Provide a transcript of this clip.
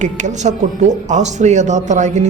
ಕೆಲಸ ಕೊಟ್ಟು ಆಶ್ರಯದಾತರಾಗಿ.